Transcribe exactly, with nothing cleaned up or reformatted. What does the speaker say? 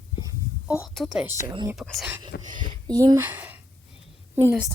O, tutaj jeszcze wam nie pokazałem. Im minus.